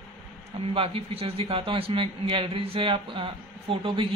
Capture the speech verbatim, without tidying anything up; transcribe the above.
अब मैं बाकी फीचर्स दिखाता हूँ। इसमें गैलरी से आप फ़ोटो भी।